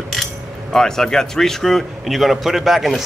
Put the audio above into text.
All right, so I've got 3 screws, and you're going to put it back in the